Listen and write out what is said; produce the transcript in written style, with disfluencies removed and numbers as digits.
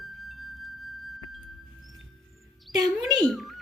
তেমনই।